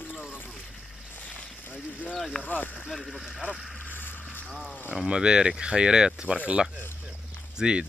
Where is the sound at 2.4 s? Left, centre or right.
Left.